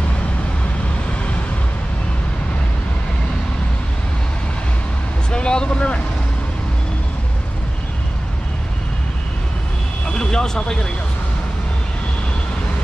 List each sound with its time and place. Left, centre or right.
5.3 s vehicle: centre
10.0 s vehicle: centre